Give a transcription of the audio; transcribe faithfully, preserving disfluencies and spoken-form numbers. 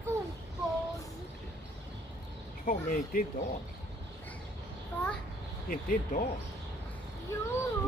Fotboll. Ja, men inte idag. Va? Inte idag. Jo.